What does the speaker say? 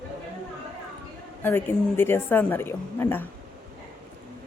അതൊക്കെ എന്ത് രസമാണെന്നറിയോ? കണ്ടാ.